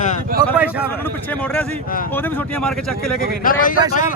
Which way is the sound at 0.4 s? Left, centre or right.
Centre.